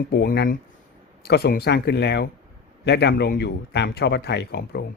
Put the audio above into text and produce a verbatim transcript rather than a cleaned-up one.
ปวงนั้น ก็ทรงสร้างขึ้นแล้ว และดำรงอยู่ตามชอบพระทัยของพระองค์